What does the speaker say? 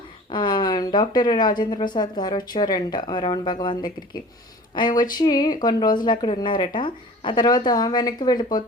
Doctor Rajendra Prasad గారు వచ్చారంట రమణ భగవాన్ దగ్గరికి. ఆయన వచ్చి కొన్ని రోజులు అక్కడ ఉన్నారట. ఆ తర్వాత వెనక్కి వెళ్ళిపోతూ.